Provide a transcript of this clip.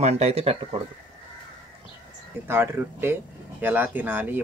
మంట అయితే పెట్టకూడదు. తాటి రొట్టె ఎలా తినాలి?